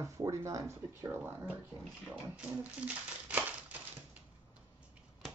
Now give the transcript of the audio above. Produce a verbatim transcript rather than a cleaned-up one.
forty-nine for the Carolina Hurricanes, Noah Hanifin.